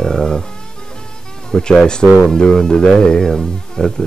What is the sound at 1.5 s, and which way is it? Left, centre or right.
Speech, centre.